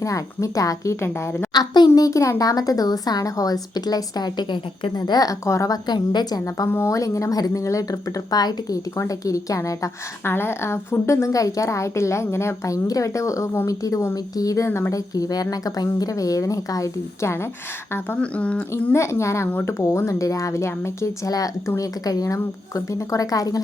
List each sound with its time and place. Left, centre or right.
0.0 s speech: left
1.0 s a woman's voice: left
1.5 s a woman's voice: left
2.0 s speech: left
6.7 s a woman's voice: left
6.9 s speech: left
10.2 s a woman's voice: left
18.2 s speech: centre
18.9 s a woman's voice: left
21.2 s speech: left